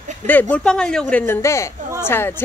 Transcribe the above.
네, 몰빵하려고 그랬는데, 자,